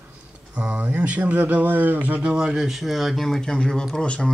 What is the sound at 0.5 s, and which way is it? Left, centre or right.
Speech, right.